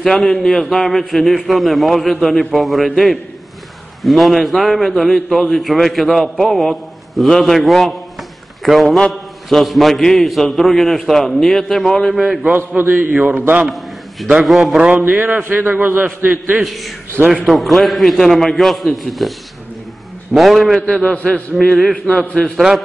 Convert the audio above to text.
Християнин, ние знаеме, че нищо не може да ни повреди, но не знаеме дали този човек е дал повод, за да го кълнат с магии и с други неща. Ние те молиме, Господи Йордан, да го бронираш и да го защитиш срещу клетвите на магьосниците. Молиме те да се смириш над сестрата.